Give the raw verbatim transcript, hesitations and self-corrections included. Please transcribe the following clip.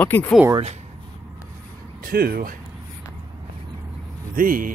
Looking forward to the